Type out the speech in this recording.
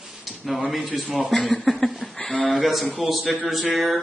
No, I mean too small for me. I got some cool stickers here.